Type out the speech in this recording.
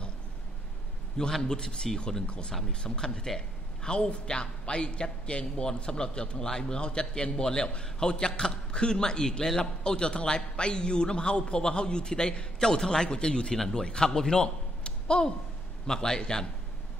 ໂຢຮັນບົດ 14 ຂໍ້ 1 ຂໍ້ 3 ນີ້ສຳຄັນแท้ๆ เฮาจะไปจัดแจงบ่อนสำหรับเจ้าทั้งหลาย เมื่อเฮาจัดแจงบ่อนแล้ว เฮาจะกลับคืนมาอีกและรับเอาเจ้าทั้งหลายไปอยู่นำเฮา เพราะว่าเฮาอยู่ที่ใด เจ้าทั้งหลายก็จะอยู่ที่นั่นด้วย ຄັກບໍ່ພີ່ນ້ອງ? ໂອ້ ມັກຫຼາຍອາຈານ.